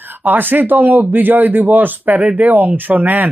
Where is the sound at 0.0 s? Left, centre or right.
Right.